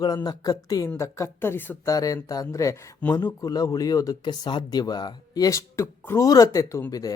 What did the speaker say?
ಕತ್ತಿಯಿಂದ ಕತ್ತರಿಸುತ್ತಾರೆ ಅಂತ ಅಂದರೆ ಮನುಕುಲ ಉಳಿಯೋದಕ್ಕೆ ಸಾಧ್ಯವಾ? ಎಷ್ಟು ಕ್ರೂರತೆ ತುಂಬಿದೆ.